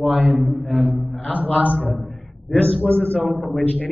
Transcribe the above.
Hawaii and Alaska. This was the zone from which any